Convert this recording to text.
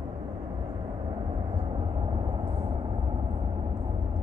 (no speech)